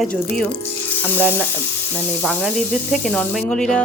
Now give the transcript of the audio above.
যদিও আমরা মানে বাঙালিদের থেকে নন বেঙ্গলিরা।